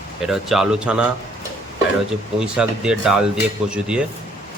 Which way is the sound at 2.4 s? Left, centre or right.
Centre.